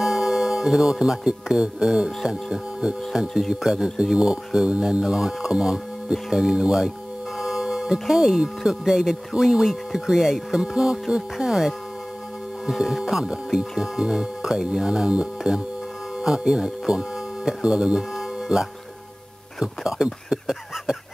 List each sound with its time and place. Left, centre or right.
0.0 s speech: centre
18.1 s music: centre
19.6 s speech: centre